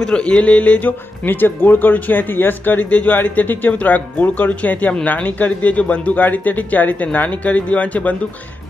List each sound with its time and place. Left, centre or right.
0.0 s a man's voice: centre